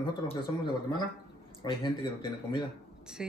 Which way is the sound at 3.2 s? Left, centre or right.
Centre.